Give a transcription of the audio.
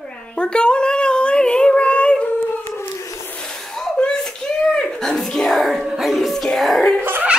We're going on a haunted hayride. I'm scared. I'm scared. Are you scared?